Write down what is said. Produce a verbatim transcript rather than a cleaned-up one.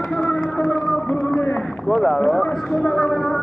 Škoda, no. Škoda.